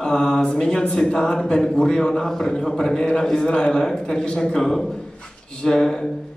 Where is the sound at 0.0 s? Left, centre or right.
Centre.